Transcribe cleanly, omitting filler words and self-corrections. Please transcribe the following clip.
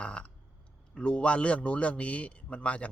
รู้ว่าเรื่องนู้นเรื่องนี้มันมาจาก